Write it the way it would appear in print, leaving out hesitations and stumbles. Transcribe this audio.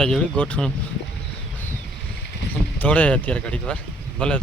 જેવી ગોઠણ ધોળે અત્યારે ઘડીક વાર ભલે.